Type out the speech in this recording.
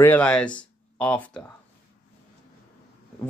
Realize after.